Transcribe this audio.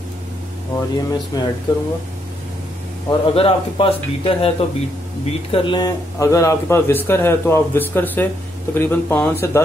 और ये मैं इसमें ऐड करूँगा। और अगर आपके पास बीटर है तो बीट कर लें, अगर आपके पास विस्कर है तो आप विस्कर से तकरीबन 5 से 10।